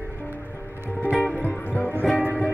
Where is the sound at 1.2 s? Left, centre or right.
Left.